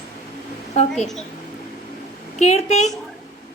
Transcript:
Okay. Keerthik.